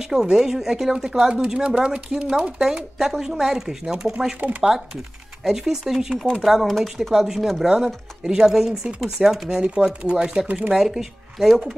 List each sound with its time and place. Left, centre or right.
0.0 s speech: centre
4.4 s speech: right
5.4 s speech: centre